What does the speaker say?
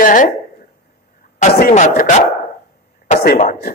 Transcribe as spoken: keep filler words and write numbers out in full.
है असीम अंश का असीम अंश।